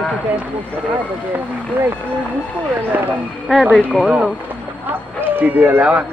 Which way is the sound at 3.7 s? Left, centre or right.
Centre.